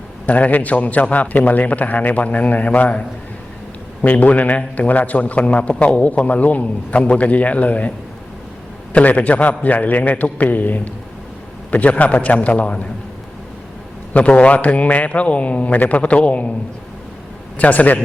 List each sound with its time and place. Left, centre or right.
0.3 s a man's voice: left
4.0 s a man's voice: left
14.1 s a man's voice: left
17.6 s a man's voice: left